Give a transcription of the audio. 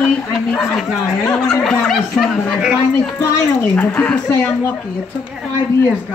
I meet my guy. I don't want to embarrass him, but I finally, finally, when people say I'm lucky, it took 5 years, guys.